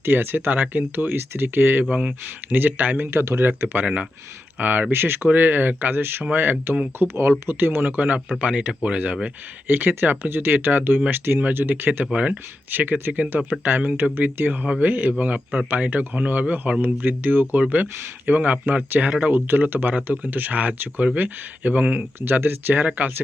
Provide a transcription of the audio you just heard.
আছে তারা কিন্তু স্ত্রীকে এবং নিজের টাইমিংটা ধরে রাখতে পারে না। আর বিশেষ করে কাজের সময় একদম খুব অল্পতেই মনে করেন আপনার পানিটা পড়ে যাবে। এই ক্ষেত্রে আপনি যদি এটা 2 মাস 3 মাস যদি খেতে পারেন, সেক্ষেত্রে কিন্তু আপনার টাইমিংটা বৃদ্ধি হবে এবং আপনার পানিটা ঘন হবে, হরমোন বৃদ্ধিও করবে এবং আপনার চেহারাটা উজ্জ্বলতা বাড়াতেও কিন্তু সাহায্য করবে। এবং যাদের চেহারা কালচে।